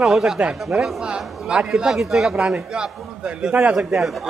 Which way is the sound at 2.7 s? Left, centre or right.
Centre.